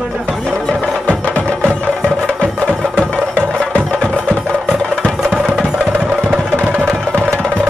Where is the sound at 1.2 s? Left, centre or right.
Right.